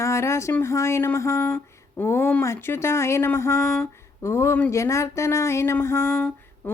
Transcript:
నారసింహాయ నమః. ఓం అచ్యుతాయ నమః. ఓం జనార్దనాయ నమః.